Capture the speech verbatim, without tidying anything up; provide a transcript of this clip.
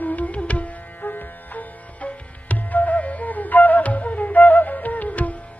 (no speech)